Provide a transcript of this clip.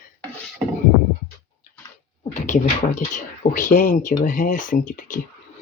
Отакі виходять. Пухенькі, легесенькі такі.